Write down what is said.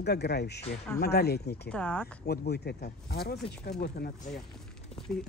Долгоиграющие, ага. Многолетники. Так. Вот будет это. А розочка, вот она твоя. Ты